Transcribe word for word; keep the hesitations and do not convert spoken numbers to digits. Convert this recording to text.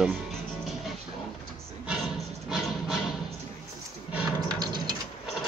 Them.